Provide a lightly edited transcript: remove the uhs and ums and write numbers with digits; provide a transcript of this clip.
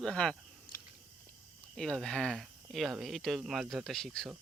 হ্যাঁ এইভাবে, হ্যাঁ এইভাবে, এই তো মাছ ধরতে শিখছো।